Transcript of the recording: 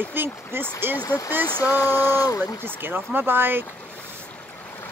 I think this is the thistle. Let me just get off my bike.